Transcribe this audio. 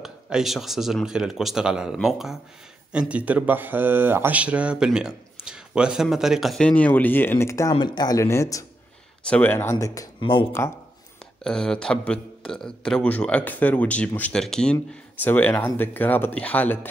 أي شخص سجل من خلالك واشتغل على الموقع أنت تربح 10%. وثم طريقة ثانية واللي هي أنك تعمل إعلانات، سواء عندك موقع تحب تروجه أكثر وتجيب مشتركين، سواء عندك رابط إحالة.